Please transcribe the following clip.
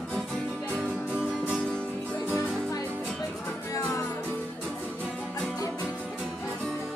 (no speech)